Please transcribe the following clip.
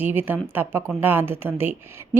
జీవితం తప్పకుండా అందుతుంది.